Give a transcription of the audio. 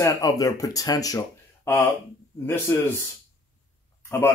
Of their potential. This is about